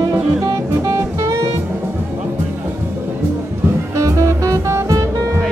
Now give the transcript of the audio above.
(no speech)